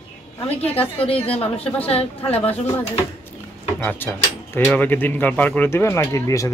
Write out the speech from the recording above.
আমি কি কাজ করি, যে মানুষের বাসায় থালা বাসন মাজে। আচ্ছা, তো এইভাবে কি দিনকাল পার করে দিবেন নাকি বিয়ে শাদী?